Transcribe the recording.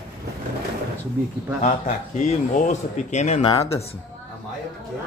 Vou subir aqui pra... Ah, tá aqui, moça, pequena é nada, só. A Maia é pequena.